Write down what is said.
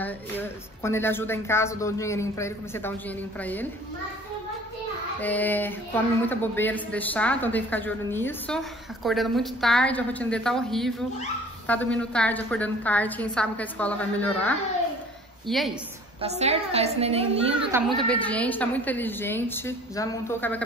Quando ele ajuda em casa, eu dou um dinheirinho pra ele, comecei a dar um dinheirinho pra ele. Come muita bobeira se deixar, então tem que ficar de olho nisso. Acordando muito tarde, a rotina dele tá horrível. Tá dormindo tarde, acordando tarde, quem sabe que a escola vai melhorar. E é isso, tá certo? Tá esse neném lindo, tá muito obediente, tá muito inteligente. Já montou o quebra-cabeça.